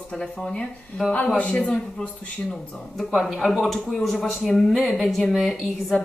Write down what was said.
W telefonie, albo siedzą i po prostu się nudzą. Dokładnie, albo oczekują, że właśnie my będziemy ich